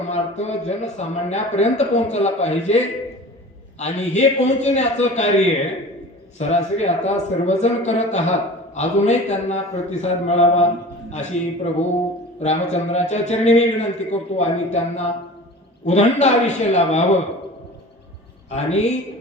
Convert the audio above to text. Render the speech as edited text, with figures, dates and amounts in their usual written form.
परमार्थ जनसामान्यापर्यंत पोहोचला पाहिजे आणि हे पोहोचण्याचं कार्य सरासरी आता सर्वजण करत आहात. अजूनही त्यांना प्रतिसाद मिळावा अशी प्रभू रामचंद्राच्या चरणी मी विनंती करतो आणि त्यांना उदंड आयुष्य लाभावं आणि.